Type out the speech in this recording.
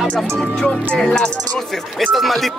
Habla mucho de las cruces. Estas malditas.